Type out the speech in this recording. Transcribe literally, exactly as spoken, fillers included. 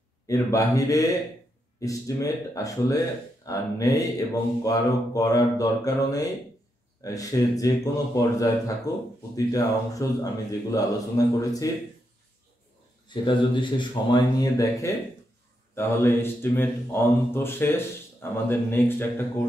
এর বাহিরে এস্টিমেট আসলে আর নেই এবং কারো করার দরকারও নেই। সে যে কোনো পর্যায়ে থাকুক, প্রতিটা অংশ আমি যেগুলো আলোচনা করেছি সেটা যদি সে সময় নিয়ে দেখে তাহলে এস্টিমেট অন্ত শেষ। আমাদের নেক্সট একটা কোর্স।